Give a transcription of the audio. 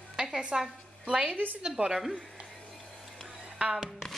Okay, so I've layered this at the bottom.